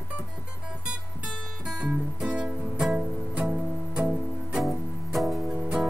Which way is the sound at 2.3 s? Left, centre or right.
Centre.